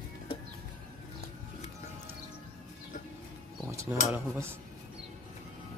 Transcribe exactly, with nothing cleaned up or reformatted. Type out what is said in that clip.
पहुंचने वाला हूँ बस।